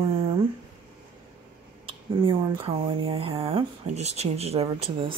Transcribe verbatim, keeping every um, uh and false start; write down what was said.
Worm, the mealworm colony I have. I just changed it over to this.